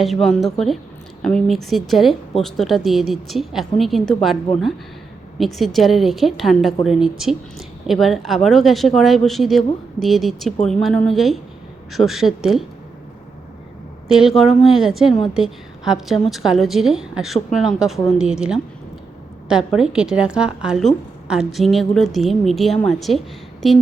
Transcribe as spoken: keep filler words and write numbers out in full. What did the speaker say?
Gas বন্ধ করে আমি মিক্সির জারে পোস্তটা দিয়ে দিচ্ছি। এখনই কিন্তু বাটবো না, মিক্সির জারে রেখে ঠান্ডা করে নিচ্ছি। এবার আবারও গ্যাসে কড়াই বসিয়ে দেব। দিয়ে দিচ্ছি পরিমাণ অনুযায়ী সর্ষের তেল। তেল গরম হয়ে গেছে, এর মধ্যে হাফ চামচ কালো জিরে আর শুকনো লঙ্কা ফোড়ন দিয়ে দিলাম। তারপরে কেটে রাখা আলু আর ঝিঙেগুলো দিয়ে মিডিয়াম আঁচে তিন।